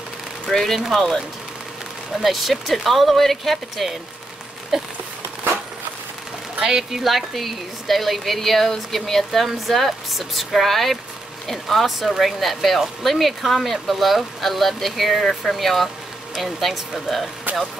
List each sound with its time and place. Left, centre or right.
0.5 s speech: centre
2.1 s speech: centre
6.6 s speech: centre
7.0 s speech: centre